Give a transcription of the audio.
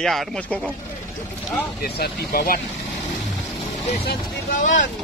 Ya, namo siko ko? Desa Tibawan. Desa Tibawan.